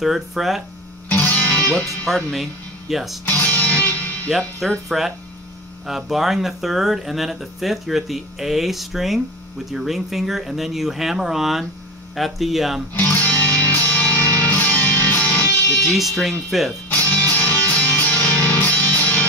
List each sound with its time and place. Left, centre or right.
0.0 s speech: centre
1.0 s music: left
2.0 s speech: centre
3.3 s music: left
4.6 s speech: centre
12.9 s music: left
15.8 s speech: centre
16.9 s music: left